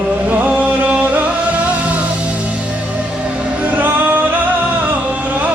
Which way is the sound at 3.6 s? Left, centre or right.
Right.